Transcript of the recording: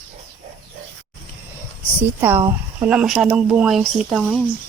Sitaw. Wala masyadong bunga yung sitaw ngayon.